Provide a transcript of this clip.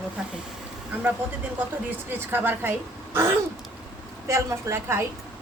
থাকে। আমরা প্রতিদিন কত রিচ রিচ খাবার খাই, তেল মশলা খাই।